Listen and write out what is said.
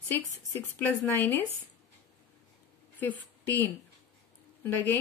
6. 6 plus 9 is 15. And again